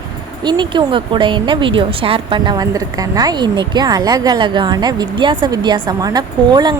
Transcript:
இன்றைக்கி உங்கள் கூட என்ன வீடியோ ஷேர் பண்ண வந்திருக்கேன்னா, இன்றைக்கி அழகழகான வித்தியாச வித்தியாசமான கோலங்கள்.